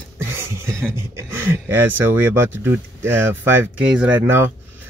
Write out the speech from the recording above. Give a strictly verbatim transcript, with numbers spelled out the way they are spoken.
Yeah, so we're about to do uh, five Ks right now.